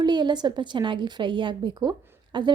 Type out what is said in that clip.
ಈರುಳ್ಳಿ ಎಲ್ಲ ಸ್ವಲ್ಪ ಚೆನ್ನಾಗಿ ಫ್ರೈ ಆಗಬೇಕು. ಅದರ.